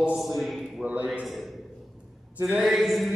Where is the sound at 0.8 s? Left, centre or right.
Centre.